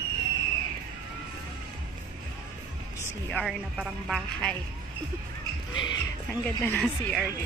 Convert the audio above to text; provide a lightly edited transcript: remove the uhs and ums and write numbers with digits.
CR na parang bahay. Ang ganda ng CR dito.